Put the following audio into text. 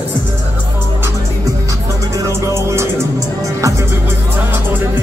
Told me that I'm going. I can't be wasting time on the.